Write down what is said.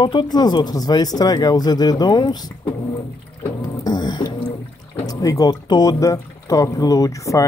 Todas as outras, vai estragar os edredons, igual toda Topload